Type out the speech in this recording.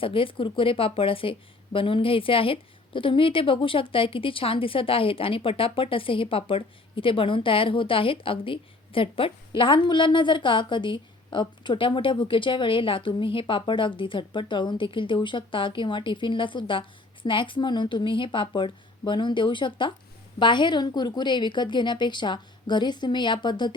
सगळेच कुरकुरे पापड असे बनवून घ्यायचे आहेत. तर तुम्ही इथे बघू शकताय किती छान दिसत आहेत आणि पटापट असे हे पापड इथे बनवून तयार होत आहेत, अगदी झटपट. लहान मुलांना जर का कधी छोट्या मोठ्या भुकेच्या वेळेला तुम्ही हे पापड अगदी झटपट तळून देखील देऊ शकता किंवा टिफिनला सुद्धा स्नॅक्स म्हणून तुम्ही हे पापड बनवून देऊ शकता. बाहेरून कुरकुरे विकत घेण्यापेक्षा घरीच तुम्ही या पद्धतीने.